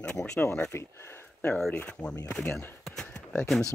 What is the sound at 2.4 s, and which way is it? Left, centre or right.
Speech, left.